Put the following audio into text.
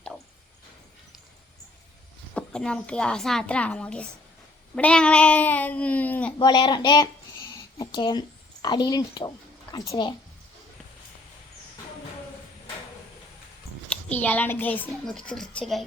കേട്ടോ. പിന്നെ നമുക്ക് ആ സാധനത്തിനാണ് ഗൈസ്. ഇവിടെ ഞങ്ങളെ ബൊലേറോന്റെ മറ്റേ അടിയിലുണ്ട് കേട്ടോ, കാണിച്ചതേ. ഇയാളാണ് ഗൈസ് നമുക്ക് ചിരിച്ച്.